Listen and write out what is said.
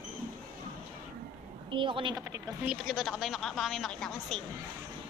Iniwan ko na yung kapatid ko. Nilipot-lipot ako, baka may makita akong sale.